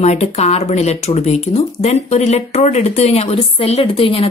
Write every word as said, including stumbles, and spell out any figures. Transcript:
ആയിട്ട് carbon electrode ഉപയോഗിക്കുന്നു. Then ഒരു ഇലക്ട്രോഡ് എടുത്തു കഴിഞ്ഞാൽ, ഒരു സെൽ എടുത്തു കഴിഞ്ഞാൽ.